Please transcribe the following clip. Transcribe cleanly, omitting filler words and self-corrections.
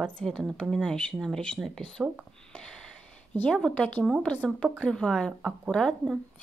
По цвету напоминающий нам речной песок. Я вот таким образом покрываю аккуратно.